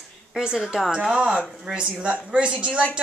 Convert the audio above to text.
Or is it a dog? Dog. Rosie, do you like